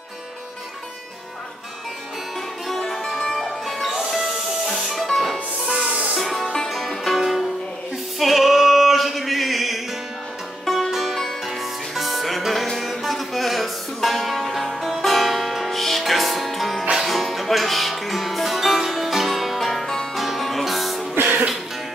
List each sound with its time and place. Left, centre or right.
2.7 s music: centre
5.7 s music: centre
6.1 s music: centre
7.2 s music: centre
8.2 s male singing: centre
10.6 s music: centre
21.1 s music: right